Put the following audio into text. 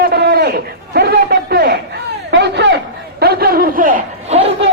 பெருமப்பட்டு Pulsar Pulsar.